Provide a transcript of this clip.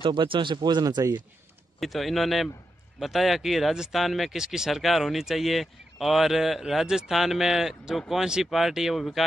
तो बच्चों से पूछना चाहिए। तो इन्होंने बताया कि राजस्थान में किसकी सरकार होनी चाहिए और राजस्थान में जो कौन सी पार्टी है वो विकास।